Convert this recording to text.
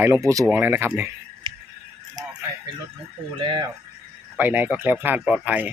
หลวงปู่สวงแล้วนะครับเนี่ย มอบให้เป็นรถหลวงปู่แล้ว ไปไหนก็แคล้วคลาดปลอดภัย